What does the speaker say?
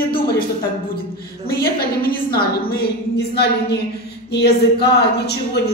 Думали, что так будет. Мы ехали, мы не знали ни языка, ничего не.